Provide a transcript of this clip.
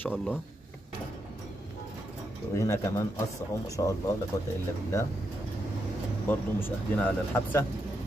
شاء الله. وهنا كمان قص اهو ما شاء الله لا قوة الا بالله، برضو مش اخدين على الحبسة.